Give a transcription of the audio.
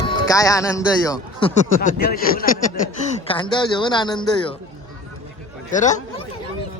काय आनंद यो, खांद्यावर जेवण आनंद यो खरं.